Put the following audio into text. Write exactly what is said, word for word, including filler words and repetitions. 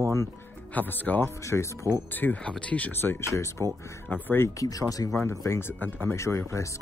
One, have a scarf, show your support. Two, have a t-shirt, so show your support. And three, keep chanting random things and, and make sure your players.